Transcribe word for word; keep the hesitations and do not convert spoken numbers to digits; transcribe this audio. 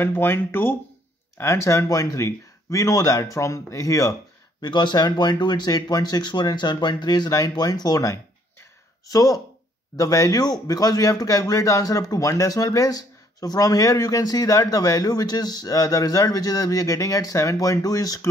point two and seven point three. We know that from here, because seven point two it's eight point six four and seven point three is nine point four nine. So the value, because we have to calculate the answer up to one decimal place, so from here you can see that the value which is uh, the result which is we are getting at seven point two is